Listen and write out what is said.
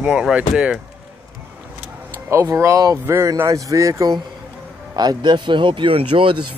Want right there. Overall, very nice vehicle. I definitely hope you enjoyed this.